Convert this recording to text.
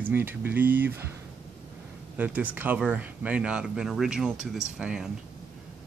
Me to believe that this cover may not have been original to this fan.